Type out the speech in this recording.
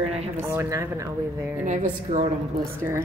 And I have a Oh, and I have an owie there. And I have a scrotum blister.